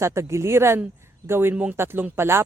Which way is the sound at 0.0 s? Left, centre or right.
Right.